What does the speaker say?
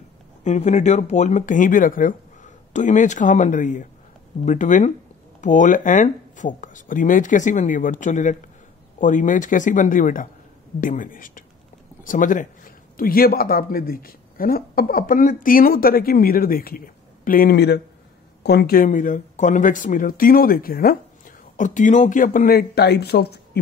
Infinity और पोल में कहीं भी रख रहे हो तो इमेज कहां बन रही है? Between pole and focus. और इमेज कैसी बन रही है? Virtual erect. और इमेज कैसी बन रही है बेटा? डिमिनिश्ड। समझ रहे हैं? तो ये बात आपने देखी है ना। अब अपन ने तीनों तरह की मिरर देख लिए, plane mirror, concave mirror, convex mirror, तीनों देखे है ना। और तीनों की अपन ने टाइप्स ऑफ।